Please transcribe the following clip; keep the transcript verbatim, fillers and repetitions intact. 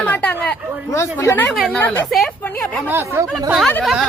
மாட்டாங்க. Close பண்ண இல்லைன்னா இவங்க எல்லாத்தையும் சேவ் பண்ணி அப்படியே ஆமா, save பண்றது எங்க வேலை.